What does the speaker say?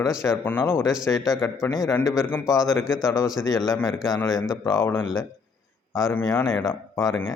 கூட ஷேர் பண்ணாலும் ஒரே ஸ்ட்ரைட்டாக கட் பண்ணி ரெண்டு பேருக்கும் பாதை இருக்குது, தட வசதி எல்லாமே இருக்குது. அதனால் எந்த ப்ராப்ளம் இல்லை. அருமையான இடம் பாருங்கள்.